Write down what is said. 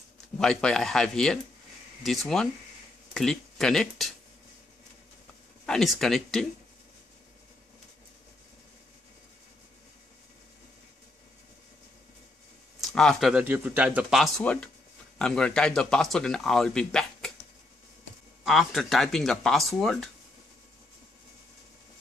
Wi-Fi I have here, this one. Click connect and it's connecting. After that you have to type the password. I'm going to type the password and I'll be back. After typing the password,